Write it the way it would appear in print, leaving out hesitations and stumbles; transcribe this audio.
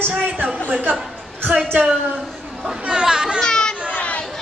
ใช่แต่เหมือนกับเคยเจอ เมื่อวาน